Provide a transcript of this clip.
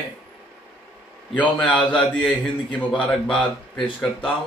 यौम आज़ादी हिंद की मुबारकबाद पेश करता हूँ।